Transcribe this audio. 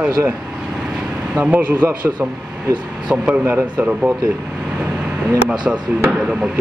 Także na morzu zawsze są pełne ręce roboty. Nie ma czasu i nie wiadomo.